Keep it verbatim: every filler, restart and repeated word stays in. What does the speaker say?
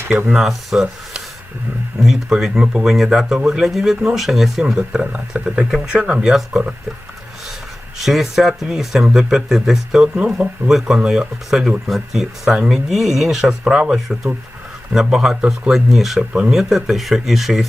В нас відповідь ми повинні дати у вигляді відношення сім до тринадцяти. Таким чином я скоротив. шістдесят вісім до п'ятдесяти одного, виконую абсолютно ті самі дії. Інша справа, що тут набагато складніше помітити, що і шістдесят